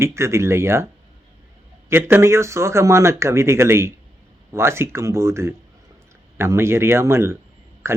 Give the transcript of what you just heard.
பிடித்ததில்லையா? எத்தனையோ சோகமான கவிதைகளை வாசிக்கும்போது நம்மை அறியாமல்.